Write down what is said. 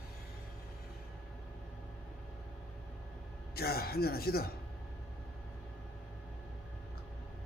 자, 한잔 하시다.